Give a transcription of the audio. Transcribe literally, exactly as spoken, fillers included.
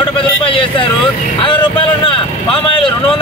నూట పది రూపాయలు చేశారు. అరవై రూపాయలు ఉన్న పామాయిల్ రెండు వందల.